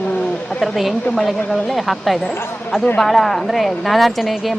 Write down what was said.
ಆ ಥರದ 8 ಮಳಿಗೆಗಳಲ್ಲೇ ಹಾಕ್ತಾ ಇದ್ದಾರೆ. ಅದು ಭಾಳ ಅಂದರೆ ಜ್ಞಾನಾರ್ಜನೆಗೆ.